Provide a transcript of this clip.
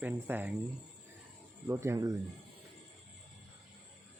เป็นแสง รถอย่างอื่น